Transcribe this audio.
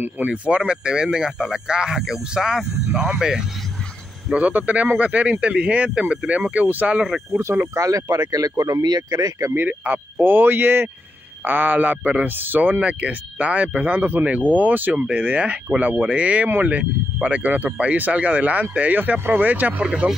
Uniforme, te venden hasta la caja que usás. No, hombre. Nosotros tenemos que ser inteligentes, tenemos que usar los recursos locales para que la economía crezca. Mire, apoye a la persona que está empezando su negocio, hombre, ¿verdad? Colaborémosle para que nuestro país salga adelante. Ellos se aprovechan porque son